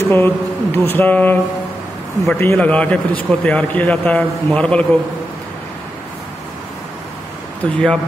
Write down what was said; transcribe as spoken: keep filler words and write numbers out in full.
इसको दूसरा वटी लगा के फिर इसको तैयार किया जाता है मार्बल को। तो ये आप।